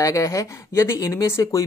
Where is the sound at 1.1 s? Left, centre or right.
Left.